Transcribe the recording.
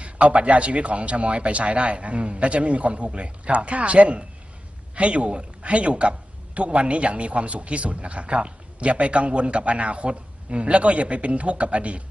เอาปรัชญาชีวิตของชะม้อยไปใช้ได้นะและจะไม่มีความทุกข์เลย ครับ ค่ะ เช่นให้อยู่กับทุกวันนี้อย่างมีความสุขที่สุดนะคะ ครับ อย่าไปกังวลกับอนาคต แล้วก็อย่าไปเป็นทุกข์กับอดีต